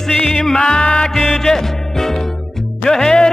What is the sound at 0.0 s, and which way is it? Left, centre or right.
Music, centre.